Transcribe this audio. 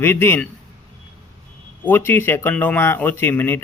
Within, ઓછી સેકન્ડોમાં, ઓછી minute.